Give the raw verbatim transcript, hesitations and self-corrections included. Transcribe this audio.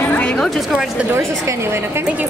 There you go. Just go right to the doors. They'll scan you in, okay? Thank you.